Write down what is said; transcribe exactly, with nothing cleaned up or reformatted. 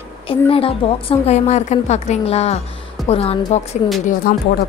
என்னடா பாக்ஸும் கையமாக இருக்குன்னு பார்க்குறீங்களா? ஒரு அன்பாக்சிங் வீடியோ தான் போட.